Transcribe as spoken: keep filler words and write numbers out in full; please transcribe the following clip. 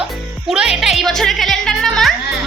পুরো এটা এই বছরের ক্যালেন্ডার না মা?